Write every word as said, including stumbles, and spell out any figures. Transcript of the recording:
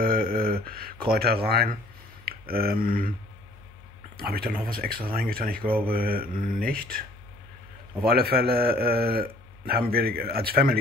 äh, Kräuter rein. Ähm, Habe ich da noch was extra reingetan? Ich glaube nicht. Auf alle Fälle äh, haben wir als Family